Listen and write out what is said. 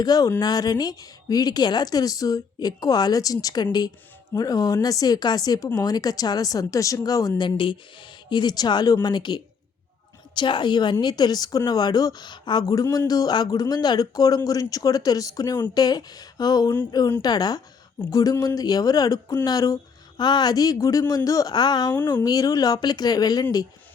ఉన్నారని వీడికి ఎలా తెలుసు? ఎక్కువ ఆలోచించకండి. కాసేపు మౌనిక చాలా సంతోషంగా ఉందండి. ఇది చాలు మనకి. ఇవన్నీ తెలుసుకున్నవాడు ఆ గుడి ముందు అడుక్కోవడం గురించి కూడా తెలుసుకుని ఉంటే ఉంటాడా? గుడి ముందు ఎవరు అడుక్కున్నారు? అది గుడి ముందు. అవును, మీరు లోపలికి వెళ్ళండి.